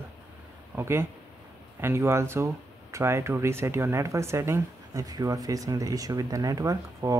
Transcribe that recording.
Okay, and you also try to reset your network setting if you are facing the issue with the network. For